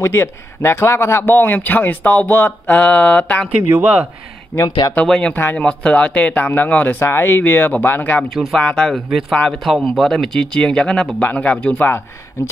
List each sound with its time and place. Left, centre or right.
0.0 s speech: left
2.8 s speech: centre
3.8 s speech: centre
4.5 s speech: left
5.0 s speech: centre
5.3 s speech: left
5.6 s speech: centre
7.1 s speech: left
8.2 s speech: centre